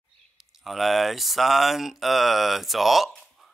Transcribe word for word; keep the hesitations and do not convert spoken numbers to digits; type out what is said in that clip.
好，来，三二走。